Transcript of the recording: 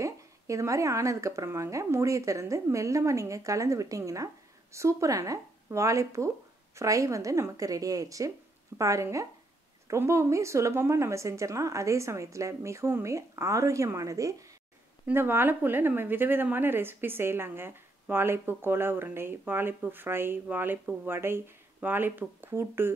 இது மாதிரி ஆனதுக்கப்புறமாங்க மூடியை திறந்து மெல்லமாக நீங்கள் கலந்து விட்டிங்கன்னா சூப்பரான வாழைப்பூ ஃப்ரை வந்து நமக்கு ரெடி ஆயிடுச்சு. பாருங்கள், ரொம்பவுமே சுலபமாக நம்ம செஞ்சிடலாம். அதே சமயத்தில் மிகவுமே ஆரோக்கியமானது. இந்த வாழைப்பூவில் நம்ம விதவிதமான ரெசிபி செய்யலாங்க. வாழைப்பூ கோலா உருண்டை, வாழைப்பூ ஃப்ரை, வாழைப்பூ வடை, வாழைப்பூ கூட்டு.